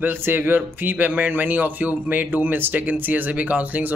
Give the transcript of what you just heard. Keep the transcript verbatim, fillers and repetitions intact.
Will save your fee payment. Many of you may do mistake in C S A B counseling. So